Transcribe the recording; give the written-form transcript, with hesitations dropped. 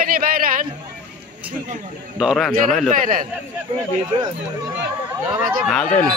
डर हान्छ होला है। हाल्दैन।